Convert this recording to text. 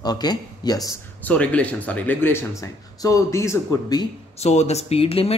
Okay, yes. So regulation, sorry, regulation sign. So these could be, so the speed limit.